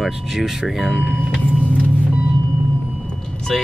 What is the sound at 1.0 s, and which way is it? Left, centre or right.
Speech, centre.